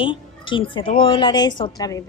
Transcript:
15 dólares, otra bebé.